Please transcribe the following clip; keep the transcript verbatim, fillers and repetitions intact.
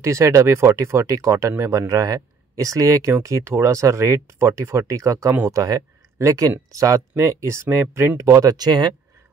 Set अभी forty forty cotton में बन रहा है, इसलिए क्योंकि थोड़ा सा rate forty forty का कम होता है, लेकिन साथ में इसमें प्रिंट बहुत अच्छे हैं।